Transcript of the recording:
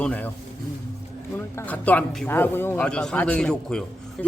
좋네요. 오늘 딱 갓도 안 피고 나하고 용호 아빠가 아주 상당히 아침에 좋고요.